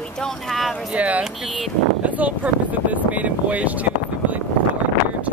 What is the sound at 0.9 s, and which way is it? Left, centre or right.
Speech, centre.